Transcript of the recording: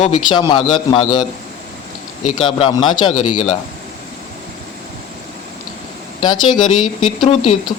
भिक्षा मागत मागत एका ब्राह्मणाच्या घरी गेला. त्याचे घरी पितृतीर्थ.